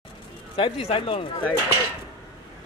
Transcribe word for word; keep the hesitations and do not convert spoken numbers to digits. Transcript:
साहेब जी, side लो। Side.